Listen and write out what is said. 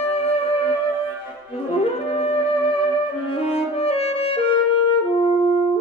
(no speech)